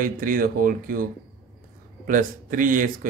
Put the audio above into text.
3 the whole cube plus 3a square.